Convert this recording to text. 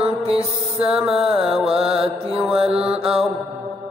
السماوات والأرض.